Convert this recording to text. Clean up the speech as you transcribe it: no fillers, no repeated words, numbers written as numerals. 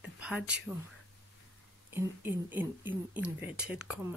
The patio in inverted commas.